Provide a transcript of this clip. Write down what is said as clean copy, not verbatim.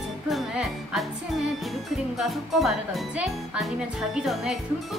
제품을 아침에 비비크림과 섞어 바르던지 아니면 자기 전에 듬뿍